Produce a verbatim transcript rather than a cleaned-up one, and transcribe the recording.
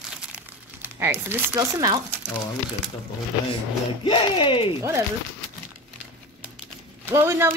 All right, so just spill some out. Oh, I was gonna dump the whole thing. Be like, yay! Whatever. Well, we know.